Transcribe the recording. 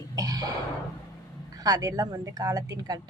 அதெல்லாம் வந்து காலத்தின் கட்டாயம்.